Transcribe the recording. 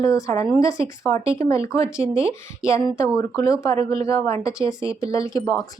సడన్గా 6:40కి మెలకు వచ్చింది. ఎంత ఉరుకులు పరుగులుగా వంట చేసి పిల్లలకి బాక్స్.